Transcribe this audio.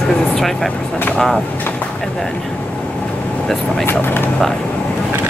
Because it's 25% off, and then this for my cell phone. But